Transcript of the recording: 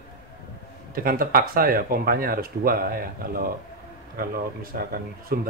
Dengan terpaksa ya pompanya harus dua ya, kalau misalkan sumber.